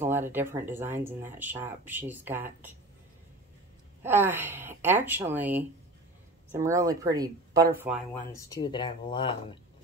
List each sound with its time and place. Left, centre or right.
0.0 s speech: centre
4.0 s speech: centre
8.3 s speech: centre